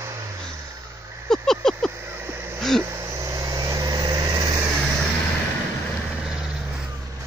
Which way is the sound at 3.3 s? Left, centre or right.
Right.